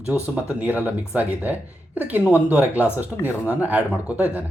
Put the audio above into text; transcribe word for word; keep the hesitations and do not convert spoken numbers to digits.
Juice ಮತ್ತು ನೀರೆಲ್ಲ mix ಆಗಿದೆ. ಇದಕ್ಕೆ ಇನ್ನೂ ಒಂದೂವರೆ ಗ್ಲಾಸಷ್ಟು ನೀರನ್ನು ನಾನು ಆ್ಯಡ್ ಮಾಡ್ಕೋತಾ ಇದ್ದೇನೆ.